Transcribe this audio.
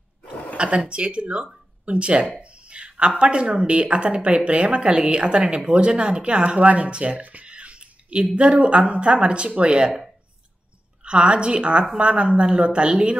అతని చేతిలో ఉంచారు. అప్పటి నుండి అతనిపై ప్రేమ కలిగి అతనిని భోజనానికి ఆహ్వానించారు. ఇద్దరూ అంతా మర్చిపోయారు. హాజీ ఆత్మానందంలో తల్లిని.